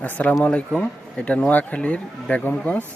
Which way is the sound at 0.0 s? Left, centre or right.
Centre.